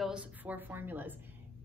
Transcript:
Those four formulas.